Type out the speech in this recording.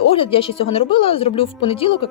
Огляд я ще цього не робила, зроблю в понеділок.